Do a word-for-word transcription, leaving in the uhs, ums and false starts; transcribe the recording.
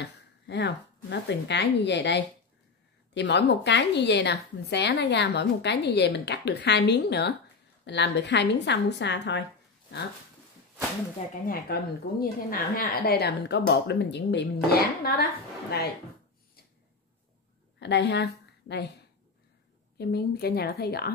Thấy không? Nó từng cái như vậy đây. Thì mỗi một cái như vậy nè, mình xé nó ra, mỗi một cái như vậy mình cắt được hai miếng nữa. Mình làm được hai miếng samosa thôi. Đó. Để mình cho cả nhà coi mình cuốn như thế nào ha. Ở đây là mình có bột để mình chuẩn bị mình dán nó đó. Đây. Ở đây ha. Đây. Cái miếng cả nhà có thấy rõ.